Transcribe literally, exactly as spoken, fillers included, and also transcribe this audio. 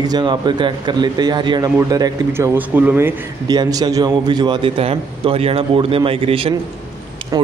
जगह पर कलेक्ट कर लेते हैं, या हरियाणा बोर्ड डायरेक्ट भी जो है वो स्कूलों में D M C जो है वो भिजवा देता है। तो हरियाणा बोर्ड ने माइग्रेशन।